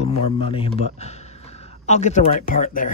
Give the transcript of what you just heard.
More money, but I'll get the right part there.